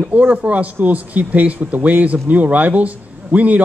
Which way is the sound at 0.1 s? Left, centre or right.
Right.